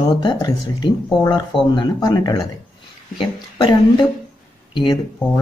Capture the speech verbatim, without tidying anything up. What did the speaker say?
The result in polar form എന്നാണ് പറഞ്ഞിട്ടുള്ളത്. Okay, അപ്പോൾ രണ്ട് ഏത് പോളാർ.